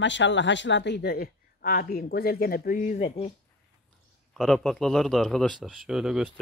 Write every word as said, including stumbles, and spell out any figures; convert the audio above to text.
Maşallah haşladıydı abim. Güzel gene büyüyüverdi. Kara paklaları da arkadaşlar şöyle göstereyim.